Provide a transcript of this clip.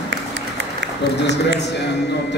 Por desgracia no.